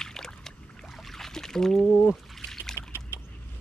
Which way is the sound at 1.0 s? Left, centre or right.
Centre.